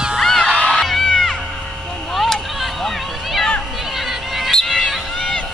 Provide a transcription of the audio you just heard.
Not in the first half.